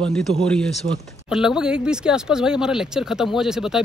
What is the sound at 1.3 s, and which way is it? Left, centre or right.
Speech, centre.